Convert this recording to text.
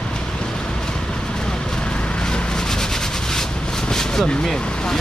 正面。